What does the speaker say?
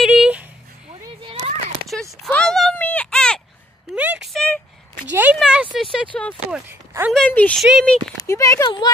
What is it at? Just follow me at Mixer JMaster614. I'm gonna be streaming. You better come watch.